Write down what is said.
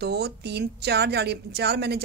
2 3 4 जाली, 4 मैंने।